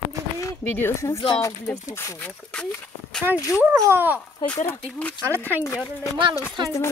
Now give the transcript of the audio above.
Video. Jok le buku. Thang juro. Hoi kara. Ala thang juro le malo thang.